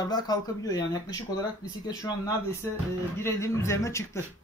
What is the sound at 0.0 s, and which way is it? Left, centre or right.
Speech, centre.